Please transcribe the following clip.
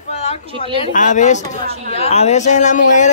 A veces las mujeres.